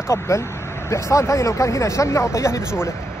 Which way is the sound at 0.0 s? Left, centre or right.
Left.